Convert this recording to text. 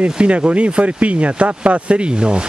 Irpinia con Info Irpinia, tappa a Serino.